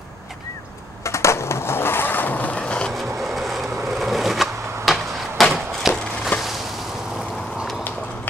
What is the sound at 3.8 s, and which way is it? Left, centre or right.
Skateboard, centre.